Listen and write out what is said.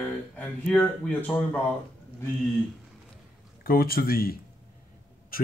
And here we are talking about the go to the.